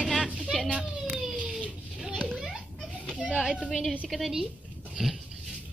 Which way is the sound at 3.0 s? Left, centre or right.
Left.